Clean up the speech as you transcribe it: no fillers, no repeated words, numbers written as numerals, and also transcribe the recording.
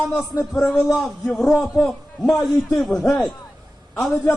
Нас не перевела в Європу, має йти геть. Але для